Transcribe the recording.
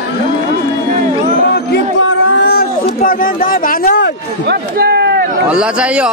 हल्ला चाहियो।